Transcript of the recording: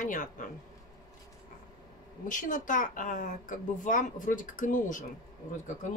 Понятно. Мужчина-то как бы вам вроде как и нужен. Вроде как и